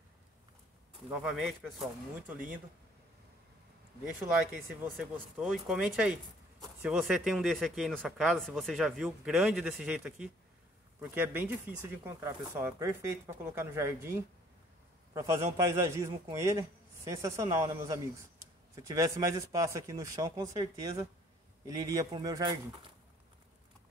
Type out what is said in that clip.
E novamente, pessoal, muito lindo. Deixa o like aí se você gostou e comente aí se você tem um desse aqui aí na sua casa, se você já viu grande desse jeito aqui, porque é bem difícil de encontrar, pessoal. É perfeito para colocar no jardim, para fazer um paisagismo com ele. Sensacional, né, meus amigos? Se eu tivesse mais espaço aqui no chão, com certeza ele iria pro meu jardim.